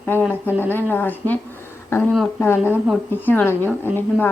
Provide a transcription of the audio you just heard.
കിടക്കുന്നത്. ലാസ്റ്റ് അവർ മുട്ട വന്നത് പൊട്ടിച്ച് കളഞ്ഞു. എന്നിട്ട്.